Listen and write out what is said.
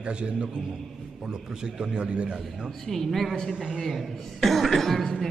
Cayendo como por los proyectos neoliberales, ¿no? Sí, no hay recetas ideales. No hay recetas.